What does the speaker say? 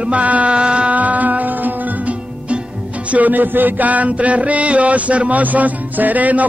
Mar. Se unifican tres ríos hermosos, serenos.